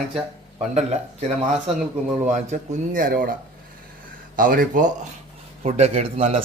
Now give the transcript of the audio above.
വാങ്ങിച്ച, പണ്ടല്ല, ചില മാസങ്ങൾക്ക് മുമ്പ് നമ്മൾ വാങ്ങിച്ച കുഞ്ഞരോണ. അവനിപ്പോൾ ഫുഡൊക്കെ എടുത്ത് നല്ല.